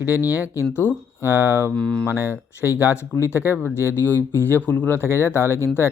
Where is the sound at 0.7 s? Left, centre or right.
Left.